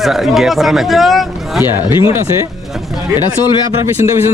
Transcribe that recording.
গিয়ে করে নাকি? ইয়া রিমোট আছে, এটা চলবে আপনার পেছন দিয়ে পেছন।